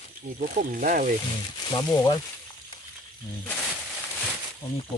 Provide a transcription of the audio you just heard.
มีดบ่คมหน้าเว้ย หมาโม่กัน บ่มีกบ